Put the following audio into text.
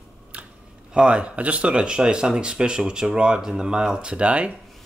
Hi, I just thought I'd show you something special which arrived in the mail today.